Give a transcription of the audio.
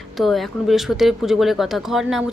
তো এখন বৃহস্পতিবার পুজো বলে কথা, ঘর না।